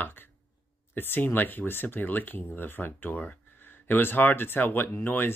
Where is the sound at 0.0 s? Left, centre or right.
Left.